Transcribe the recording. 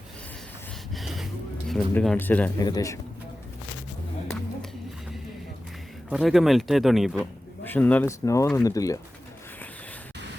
Front കാണിച്ചു തരാം. ഏകദേശം കുറേയൊക്കെ മെൽറ്റായി തുടങ്ങിയപ്പോൾ, പക്ഷെ എന്നാലും സ്നോ നിന്നിട്ടില്ല.